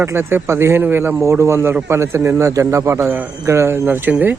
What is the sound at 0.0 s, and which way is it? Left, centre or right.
A man's voice, right.